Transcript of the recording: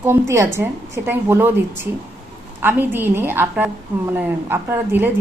কমতি আছে, সেটা আমি বলেও দিচ্ছি। আমি দিইনি, আপনারা দিলে।